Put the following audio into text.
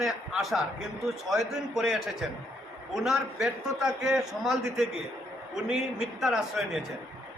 আসার, কিন্তু 6 দিন পরে এসেছেন। ওনার ব্যর্থতাকে সামাল দিতে গিয়ে উনি মিথ্যার আশ্রয় নিয়েছেন।